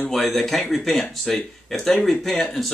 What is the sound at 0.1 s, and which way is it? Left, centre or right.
Speech, centre.